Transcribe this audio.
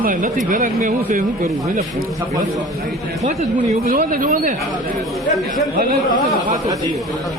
નથી ઘરાક ને હું છે, શું કરવું એટલે 5 જ ગુણી જોવા દે, જોવા દે. હાલ, હાલ, પાછો.